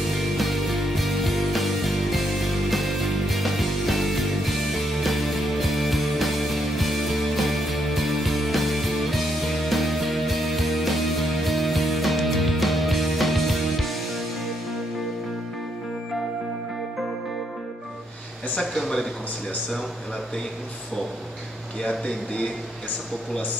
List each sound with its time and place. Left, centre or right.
0.2 s music: centre
18.6 s speech: centre
21.8 s speech: left